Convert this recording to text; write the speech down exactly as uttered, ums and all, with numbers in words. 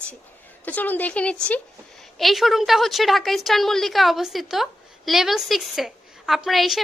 তো চলুন দেখে নিচ্ছি। এই শোরুমটা হচ্ছে ঢাকা ইস্টার্ন মল্লিকায় অবস্থিত, লেভেল সিক্সে। আপনারা এসে।